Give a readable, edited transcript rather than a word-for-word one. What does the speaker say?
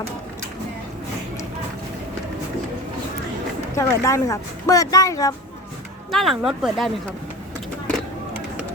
จะเปิดได้ไหมครับ เปิดได้ครับ ด้านหลังรถเปิดได้ไหมครับ